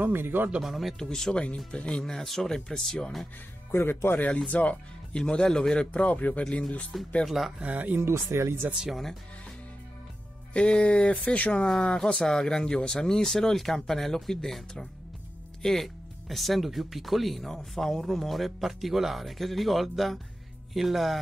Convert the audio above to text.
Non mi ricordo, ma lo metto qui sopra in sovraimpressione, quello che poi realizzò il modello vero e proprio per la industrializzazione, e fece una cosa grandiosa, misero il campanello qui dentro e, essendo più piccolino, fa un rumore particolare che ricorda il